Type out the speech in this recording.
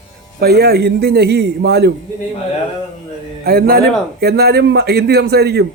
പയ്യ ഹിന്ദി നഹി മാലും. എന്നാലും ഹിന്ദി സംസാരിക്കും.